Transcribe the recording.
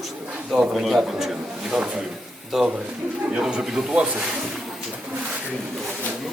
Добре, дякую. Чином. І працюємо. Добре. Я там вже підготувався.